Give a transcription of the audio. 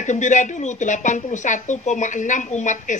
Gembira dulu, 81,6 umat.